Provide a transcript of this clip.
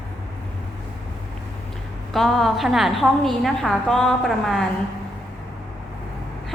ก็ขนาดห้องนี้นะคะก็ประมาณ